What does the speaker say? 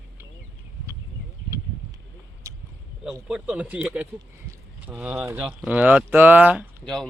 એટલે ઉપર તો નથી એક. હા, જાઓ. હા તો. જાઓ.